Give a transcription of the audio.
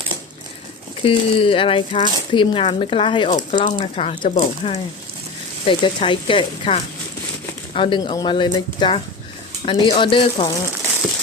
คืออะไรคะ ทีมงานไม่กล้าให้ออกกล้องนะคะ จะบอกให้ แต่จะใช้แกะค่ะ เอาดึงออกมาเลยนะจ๊ะ อันนี้ออเดอร์ของ